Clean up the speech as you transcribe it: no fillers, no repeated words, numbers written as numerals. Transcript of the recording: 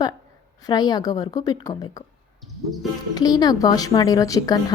Fry ಆಗೋವರೆಗೂ ಬಿಟ್ಕೊಬೇಕು. ಕ್ಲೀನಾಗಿ wash ಮಾಡಿರೋ ಚಿಕನ್.